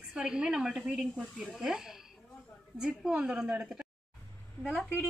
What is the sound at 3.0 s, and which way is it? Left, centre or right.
Speech, centre.